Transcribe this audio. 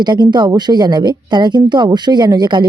সেটা কিন্তু অবশ্যই জানাবে। তারা কিন্তু অবশ্যই জানো যে কালী।